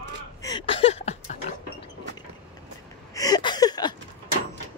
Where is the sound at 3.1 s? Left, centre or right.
Centre.